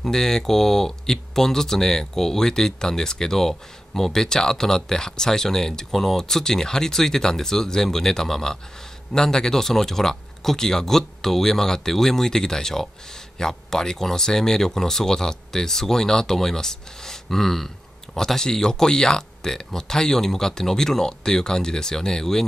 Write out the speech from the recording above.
で、こう、一本ずつね、こう植えていったんですけど、もうべちゃーっとなって、最初ね、この土に張り付いてたんです。全部寝たまま。なんだけど、そのうちほら、茎がぐっと上曲がって上向いてきたでしょ。やっぱりこの生命力の凄さってすごいなと思います。うん。私横嫌って、もう太陽に向かって伸びるのっていう感じですよね。上に。